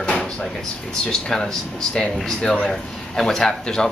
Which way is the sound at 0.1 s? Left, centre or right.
Centre.